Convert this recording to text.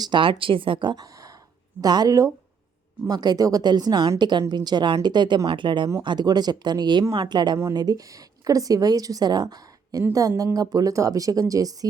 Start చేశాక దారిలో మాకైతే ఒక తెలిసిన ఆంటీ కనిపించారు. ఆంటీతో అయితే మాట్లాడాము, అది కూడా చెప్తాను ఏం మాట్లాడాము అనేది. ఇక్కడ శివయ్య చూసారా ఎంత అందంగా పూలతో అభిషేకం చేసి.